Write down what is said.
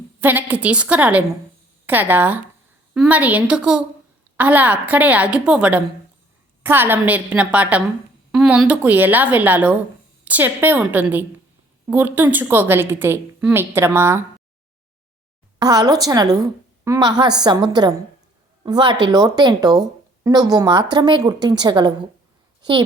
వెనక్కి తీసుకురాలేము కదా. మరి ఎందుకు అలా అక్కడే ఆగిపోవడం? కాలం నేర్పిన పాఠం ముందుకు ఎలా వెళ్ళాలో చెప్పే ఉంటుంది, గుర్తుంచుకోగలిగితే మిత్రమా. ఆలోచనలు మహాసముద్రం, వాటి లోతేంటో నువ్వు మాత్రమే గుర్తించగలవు. ఈ